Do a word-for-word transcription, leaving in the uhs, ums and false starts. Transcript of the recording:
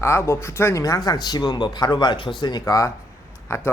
아, 뭐 부처님이 항상 집은 뭐 바로바로 줬으니까 하여튼.